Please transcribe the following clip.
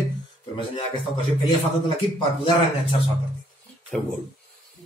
Però més enllà d'aquesta ocasió, què li ha faltat a l'equip per poder reenganxar-se al partit? Fer un gol.